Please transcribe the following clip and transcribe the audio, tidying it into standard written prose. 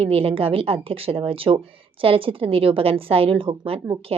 നീലങ്കാവിൽ അധ്യക്ഷത വഹിച്ചു. ചലച്ചിത്ര നിരൂപകൻ സൈനുൽ ഹുക്മാൻ മുഖ്യ.